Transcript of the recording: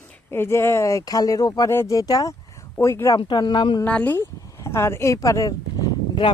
এই যে খালের ওপারে যেটা, ওই গ্রামটার নাম নালি, আর এই পারের গ্রাম।